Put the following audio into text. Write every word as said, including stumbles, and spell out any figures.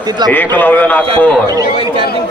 Eklavya Nagpur.